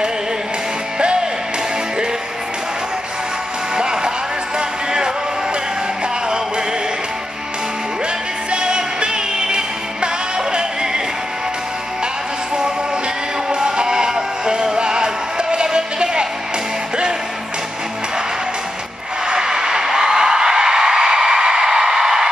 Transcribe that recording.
Hey, hey, my heart is like an open highway. Ready, set, I did it my way. I just wanna live while I'm alive.